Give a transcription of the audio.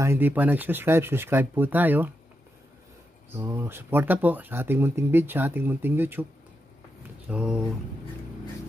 Hindi pa nag-subscribe, subscribe po tayo. So, suporta po sa ating munting video, sa ating munting YouTube. So,